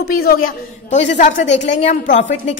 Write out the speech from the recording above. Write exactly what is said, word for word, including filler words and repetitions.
Rupees हो गया। तो इस हिसाब से देख लेंगे हम प्रॉफिट निकल।